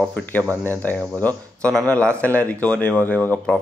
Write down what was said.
ಪ್ರಾಫಿಟ್ಗೆ ಬಂದೆ ಅಂತ ಹೇಳ್ಬೋದು. ಸೊ ನನ್ನ ಲಾಸೆಲ್ಲ ರಿಕವರಿ ಇವಾಗ.